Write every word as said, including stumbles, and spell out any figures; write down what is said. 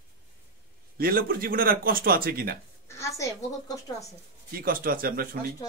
লিয়েলাপুর জীবনের আর কষ্ট আছে কিনা? আছে, বহুত কষ্ট আছে। কি কষ্ট আছে আমরা শুনি। কষ্ট।